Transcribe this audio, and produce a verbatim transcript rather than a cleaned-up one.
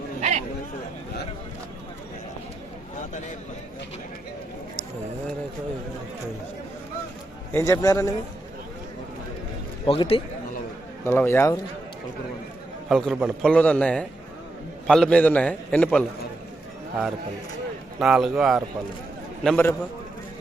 ఏం చెప్పినారండి ఇవి? ఒకటి నలభై. యాభై పలకరు పండు. పళ్ళు ఉన్నాయా? పళ్ళ మీద ఉన్నాయా? ఎన్ని పళ్ళు? ఆరు పళ్ళు. నాలుగు ఆరు పళ్ళు. నెంబర్ చెప్పు.